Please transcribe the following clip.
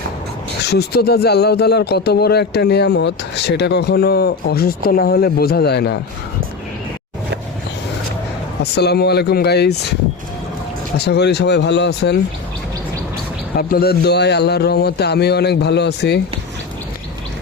সুস্থতা যে আল্লাহ তাআলার কত বড় একটা নিয়ামত, সেটা কখনো অসুস্থ না হলে বোঝা যায় না। আসসালামু আলাইকুম গাইজ, আশা করি সবাই ভালো আছেন। আপনাদের দোয়ায় আল্লাহর রহমতে আমিও অনেক ভালো আছি।